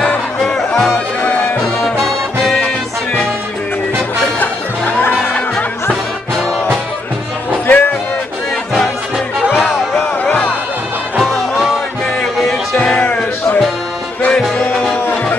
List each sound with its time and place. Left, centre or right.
0.4 s music: centre
0.9 s music: left
1.8 s music: centre
4.4 s music: left
7.6 s music: left
9.7 s a sound: centre
11.1 s music: centre
12.2 s music: centre
13.0 s music: left